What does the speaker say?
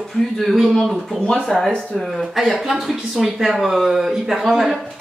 Plus de commandes. Donc pour moi, ça reste. Ah, il y a plein de trucs qui sont hyper cool.